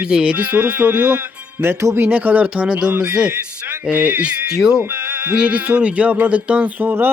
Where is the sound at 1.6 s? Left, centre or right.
Right.